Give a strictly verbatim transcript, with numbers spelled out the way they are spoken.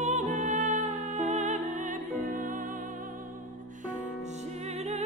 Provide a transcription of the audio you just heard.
M'aime bien. Je ne